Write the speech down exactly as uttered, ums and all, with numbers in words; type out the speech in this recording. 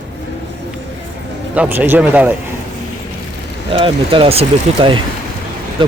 Dobrze, idziemy dalej. Dajmy teraz sobie tutaj do